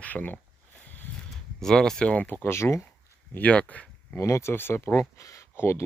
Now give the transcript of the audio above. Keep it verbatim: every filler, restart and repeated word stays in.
Зараз я вам покажу, як воно це все проходило.